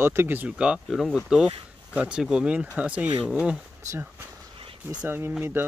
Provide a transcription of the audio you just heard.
어떻게 줄까? 이런 것도 같이 고민하세요. 자, 이상입니다.